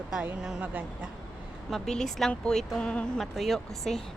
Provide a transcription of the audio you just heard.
Tayo ng maganda. Mabilis lang po itong matuyo kasi.